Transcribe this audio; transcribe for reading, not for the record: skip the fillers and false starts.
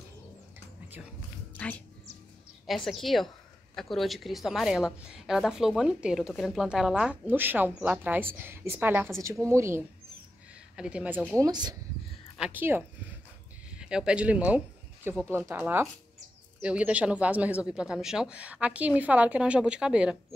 Aqui, ó. Ai. Essa aqui, ó, a coroa de Cristo amarela. Ela dá flor o ano inteiro. Eu tô querendo plantar ela lá no chão, lá atrás. Espalhar, fazer tipo um murinho. Ali tem mais algumas. Aqui, ó, é o pé de limão que eu vou plantar lá. Eu ia deixar no vaso, mas resolvi plantar no chão. Aqui me falaram que era uma jabuticabeira.